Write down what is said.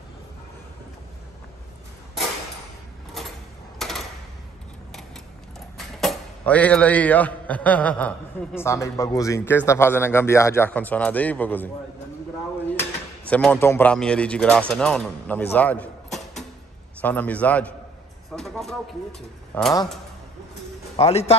Olha ele aí, ó. Seu amigo Baguzinho. O que você tá fazendo a gambiarra de ar-condicionado aí, Baguzinho? Ué, dando um grau aí, né? Você montou um pra mim ali de graça, não? Na amizade? Só na amizade? Só pra comprar o kit. Hã? Ali tá.